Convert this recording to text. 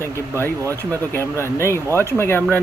कि भाई वॉच में तो कैमरा है। नहीं, वॉच में कैमरा।